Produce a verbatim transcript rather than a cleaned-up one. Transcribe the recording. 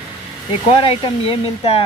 एक और आइटम ये मिलता है।